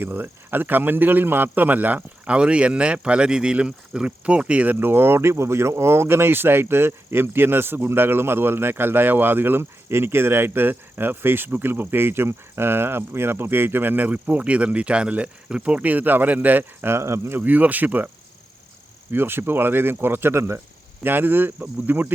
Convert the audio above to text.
അത് കമൻറ്റുകളിൽ മാത്രമല്ല, അവർ എന്നെ പല രീതിയിലും റിപ്പോർട്ട് ചെയ്തിട്ടുണ്ട്. ഓർഗനൈസ്ഡായിട്ട് MTNS ഗുണ്ടകളും അതുപോലെ തന്നെ കൽദായവാദികളും എനിക്കെതിരായിട്ട് ഫേസ്ബുക്കിൽ പ്രത്യേകിച്ചും എന്നെ റിപ്പോർട്ട് ചെയ്തിട്ടുണ്ട്. ഈ ചാനൽ റിപ്പോർട്ട് ചെയ്തിട്ട് അവരെന്റെ വ്യൂവർഷിപ്പ് വളരെയധികം കുറച്ചിട്ടുണ്ട്. ഞാനിത് ബുദ്ധിമുട്ടി.